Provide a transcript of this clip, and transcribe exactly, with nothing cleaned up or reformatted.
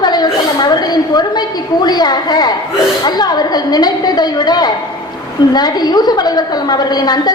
அலைஹி வஸல்லம் அவர்களின் பொறுமைக்கு கூலியாக அல்லாஹ் அவர்கள் நினைத்ததை விட நபி யூசுப் அலைஹி வஸல்லம் அவர்களின் அந்த.